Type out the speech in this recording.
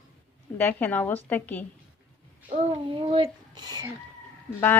দেখেন অবস্থা কি।